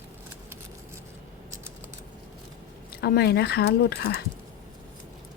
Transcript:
เอาใหม่นะคะ หลุดค่ะ